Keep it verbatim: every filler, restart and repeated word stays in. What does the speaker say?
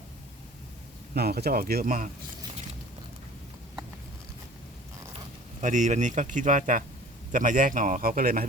หน่อเขาจะออกเยอะมาก พอดีวันนี้ก็คิดว่าจะจะมาแยกหน่อเขาก็เลยมา